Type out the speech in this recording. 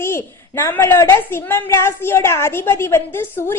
நம்மளோட சிம்மம் ராசியோட அதிபதி வந்து சூரியன்.